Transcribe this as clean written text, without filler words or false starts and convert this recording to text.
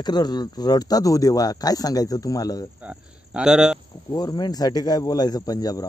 लेकरं रडतात हो देवा, काय सांगायचं तुम्हाला. तर गव्हर्नमेंटसाठी काय बोलायचं पंजाबराव.